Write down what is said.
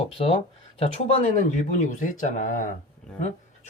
없어. 자, 초반에는 일본이 우세했잖아. 네. 응?